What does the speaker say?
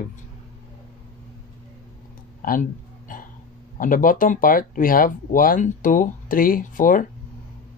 And on the bottom part, we have 1, 2, 3, 4.